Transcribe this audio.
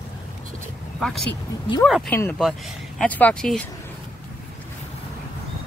Foxy, you are a pain in the butt. That's Foxy.